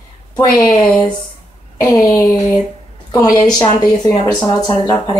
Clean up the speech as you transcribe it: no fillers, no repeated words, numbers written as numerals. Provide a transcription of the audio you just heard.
Pues, como ya he dicho antes, yo soy una persona bastante transparente.